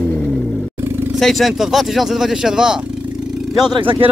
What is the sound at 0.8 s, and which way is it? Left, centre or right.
Vehicle, right.